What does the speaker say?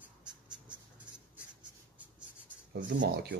of the molecule.